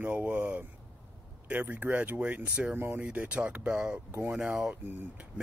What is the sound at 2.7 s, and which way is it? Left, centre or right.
Speech, right.